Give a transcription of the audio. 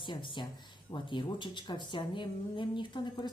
Вся, вся. От і ручечка вся, ним ніхто не користується.